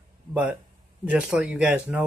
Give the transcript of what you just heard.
But just to let you guys know,